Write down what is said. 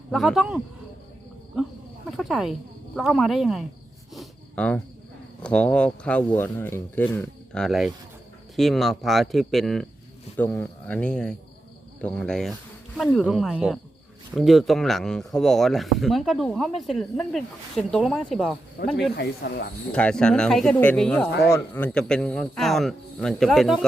แล้วเขาต้องเอ้าไม่เข้าใจแล้วเอามาได้ยังไง เอาขอข้าววัวหน่อยอย่างเช่นอะไร ที่มะพร้าวที่เป็นตรงอันนี้ไง ตรงอะไรอะ มันอยู่ตรงไหนอ่ะ มันอยู่ตรงหลังเขาบอกว่าหลัง เหมือนกระดูกเขาไม่เส้นมันเป็นเส้นตรงลงมาสิบอกมันอยู่ ไขสันหลังอยู่ ขายสันหลัง เหมือนไขกระดูก เป็น อย่างนี้เหรอ ก้อนๆมันจะเป็นก้อนๆมันจะเป็น เราต้อง